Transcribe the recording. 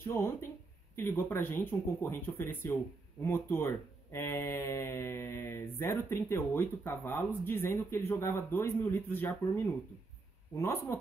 Ontem, que ligou pra gente, um concorrente ofereceu um motor 0,38 cavalos, dizendo que ele jogava 2.000 litros de ar por minuto. O nosso motor